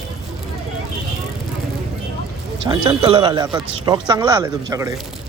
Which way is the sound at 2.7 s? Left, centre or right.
Centre.